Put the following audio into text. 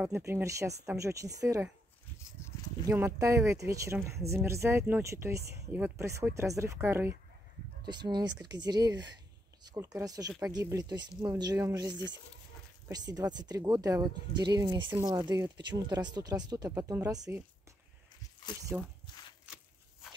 Вот, например, сейчас там же очень сыро. Днем оттаивает, вечером замерзает ночью, то есть, и вот происходит разрыв коры. То есть у меня несколько деревьев, сколько раз уже погибли. То есть мы вот живем уже здесь почти 23 года, а вот деревья у меня все молодые. Вот почему-то растут, растут, а потом раз и все.